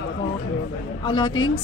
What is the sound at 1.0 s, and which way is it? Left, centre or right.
Speech, left.